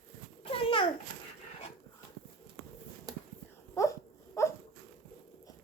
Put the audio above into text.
천아. 어? 어?